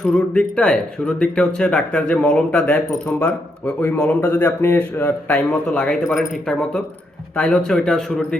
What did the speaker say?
শুরুর দিকটা হচ্ছে ডাক্তার যে মলমটা দেয় প্রথমবার, ওই মলমটা যদি আপনি টাইম মতো লাগাইতে পারেন ঠিকঠাক মতো, তাইলে হচ্ছে ওইটা শুরুর দিক।